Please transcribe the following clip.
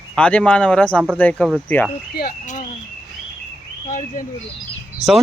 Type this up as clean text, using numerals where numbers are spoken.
ಆದಿಮಾನವರ ಸಾಂಪ್ರದಾಯಿಕ ನೃತ್ಯ. ನೃತ್ಯ, ಕಾಡು ಜನರು. ಸೌಂಡ್.